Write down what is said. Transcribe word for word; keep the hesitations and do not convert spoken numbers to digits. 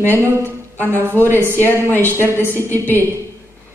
Minut, a na wóry siedma i štyrdeset pet.